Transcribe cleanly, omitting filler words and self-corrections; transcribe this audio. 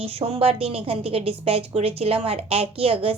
সোমবার দিন এখান থেকে ডিসপ্যাচ করেছিলাম আর 1ই আগস্ট।